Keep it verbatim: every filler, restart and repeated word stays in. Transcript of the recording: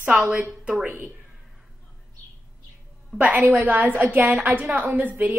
Solid three. But anyway, guys, again, I do not own this video.